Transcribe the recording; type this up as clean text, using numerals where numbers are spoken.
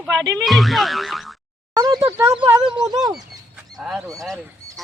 ગાડી મિલીશ તો. આનો તો ટપ આવે મોટો. હારું હારું.